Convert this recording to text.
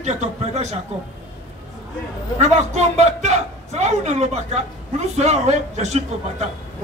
Que toperdre Jacob. Mais bacombattant, c'est là où nalobaka mosusu oyo, je suis combattant.